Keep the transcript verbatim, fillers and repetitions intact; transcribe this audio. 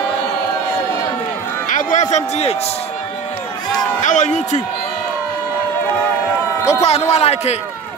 Abo F M G H ɛwɔ YouTube. Wokɔ a ne wa like.